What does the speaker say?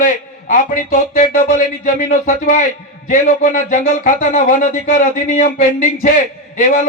આપણી 73 AA ની જમીનો સચવાય. જે લોકોના જંગલ ખાતાના વન અધિકાર અધિનિયમ પેન્ડિંગ છે એવા.